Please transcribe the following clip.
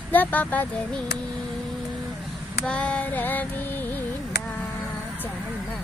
The Papadani Varavina.